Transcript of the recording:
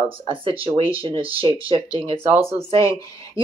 A situation is shape-shifting. It's also saying you